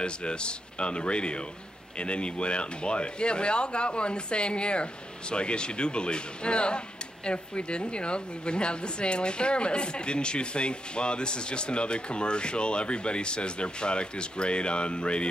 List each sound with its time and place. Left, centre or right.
0.0 s a woman's voice: left